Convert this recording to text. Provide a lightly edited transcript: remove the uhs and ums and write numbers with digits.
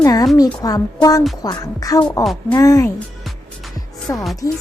น้ำมีความกว้างขวางเข้าออกง่าย สอที่